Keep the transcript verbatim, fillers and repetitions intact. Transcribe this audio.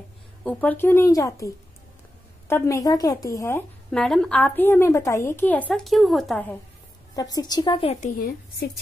ऊपर क्यों नहीं जाती? तब मेघा कहती है, मैडम आप ही हमें बताइए कि ऐसा क्यों होता है। तब शिक्षिका कहती हैं, शिक्षिका।